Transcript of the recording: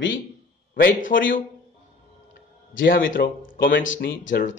We wait for you. જી હા મિત્રો, કોમેન્ટ્સની જરૂર.